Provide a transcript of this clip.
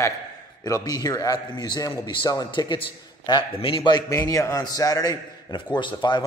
It'll be here at the museum. We'll be selling tickets at the Minibike Mania on Saturday. And of course, the